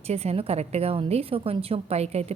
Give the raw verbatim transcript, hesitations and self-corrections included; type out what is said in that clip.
చేశాను, కరెక్ట్గా ఉంది. సో కొంచెం పైకి అయితే.